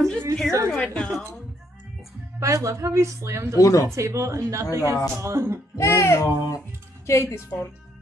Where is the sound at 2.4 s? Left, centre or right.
Right.